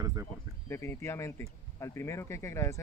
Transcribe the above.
Este deporte. Definitivamente, al primero que hay que agradecer.